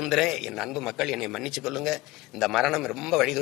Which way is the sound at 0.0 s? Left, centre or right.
Centre.